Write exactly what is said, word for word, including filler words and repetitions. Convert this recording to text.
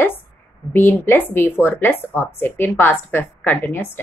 Been plus V four plus object in past continuous.